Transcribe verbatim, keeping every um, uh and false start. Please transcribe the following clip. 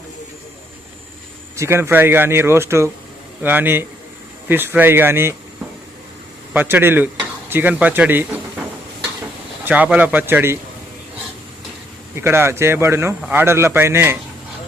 Chicken fry కానీ, roast కానీ, fish fry కానీ, పచ్చడిలు, చికెన్ పచ్చడి, చేపల పచ్చడి ఇక్కడ చేయబడును. ఆర్డర్లపైనే.